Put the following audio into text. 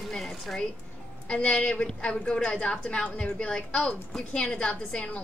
Minutes, right? And then I would go to adopt them out, and they would be like, oh, you can't adopt this animal.